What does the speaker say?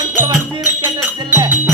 வச்சிருக்க நெஞ்சில்ல.